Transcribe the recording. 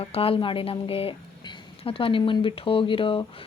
ಕಾಲ್ ಮಾಡಿ ನಮಗೆ, ಅಥವಾ ನಿಮ್ಮನ್ನು ಬಿಟ್ಟು ಹೋಗಿರೋ.